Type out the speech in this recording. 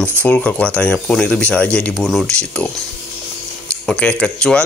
Full kekuatannya pun itu bisa aja dibunuh di situ. Oke, kecuali.